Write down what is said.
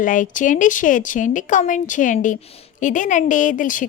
Like చేయండి, share చేయండి, comment చేయండి. ఇదేనండి దిల్సుఖ్.